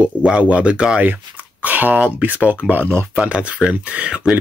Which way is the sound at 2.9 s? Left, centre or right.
Right.